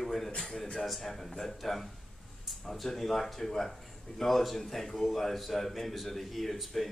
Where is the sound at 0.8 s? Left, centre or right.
Centre.